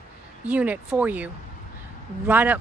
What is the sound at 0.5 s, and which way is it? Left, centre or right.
Speech, centre.